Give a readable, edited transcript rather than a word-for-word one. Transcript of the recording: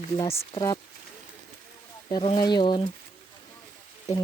Last crop. Pero ngayon,